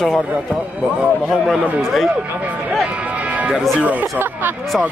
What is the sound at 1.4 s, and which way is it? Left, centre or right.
Speech, centre.